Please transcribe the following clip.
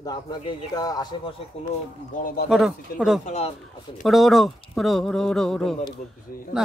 আপনাকে যেটা আশেপাশে কোনো বড় বাজার ওঠো, ওঠো। ছাড়া আর আছে না। ওঠো ওঠো ওঠো ওঠো ওঠো ওঠো। বলতেছি। না।